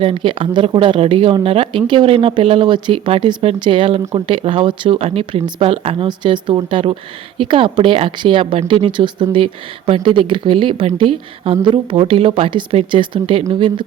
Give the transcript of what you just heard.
చేయడానికి అందరూ కూడా రెడీగా ఉన్నారా? ఇంకెవరైనా పిల్లలు వచ్చి పార్టిసిపేట్ చేయాలనుకుంటే రావచ్చు అని ప్రిన్సిపాల్ అనౌన్స్ చేస్తూ ఉంటారు. ఇక అప్పుడే అక్షయ బంటిని చూస్తుంది. బంటి దగ్గరికి వెళ్ళి, బంటి, అందరూ పోటీలో పార్టిసిపేట్ చేస్తుంటే నువ్వెందుకు